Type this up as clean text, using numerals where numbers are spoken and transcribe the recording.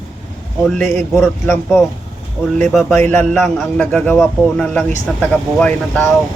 Only Igorot lang po. Only babaylan lang ang nagagawa po ng langis na tagabuhay ng tao.